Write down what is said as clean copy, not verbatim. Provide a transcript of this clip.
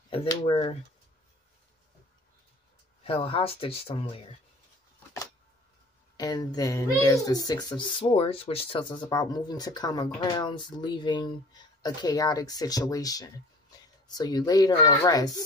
And then we're held hostage somewhere. And then there's the Six of Swords, which tells us about moving to calmer grounds, leaving a chaotic situation. So you laid her arrest.